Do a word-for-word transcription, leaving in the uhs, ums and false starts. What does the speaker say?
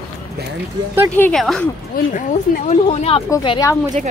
बहन थी। तो ठीक है, उन, उसने उन्होंने आपको करी, आप मुझे।